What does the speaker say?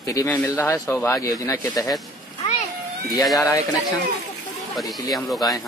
Free में मिल रहा है, सौभाग्य योजना के तहत दिया जा रहा है कनेक्शन, और इसलिए हम लोग आए हैं।